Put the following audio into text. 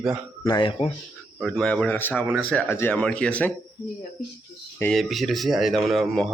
কিবা নাই একো। আৰু তোমাৰ বঢ়িয়াকৈ চাহ বনাইছে। আজি আমাৰ কি আছে? সেয়ে পিছি থৈছে আজি তাৰমানে মহা।